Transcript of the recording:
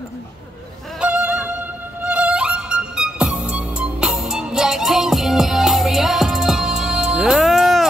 Blackpink in your area. Yeah.